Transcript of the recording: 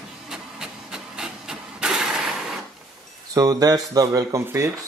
So that's the welcome page.